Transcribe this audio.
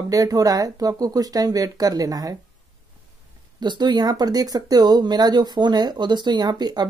Update हो रहा है, तो आपको कुछ टाइम वेट कर लेना है। दोस्तों यहाँ पर देख सकते हो मेरा जो फोन है और दोस्तों यहाँ पे।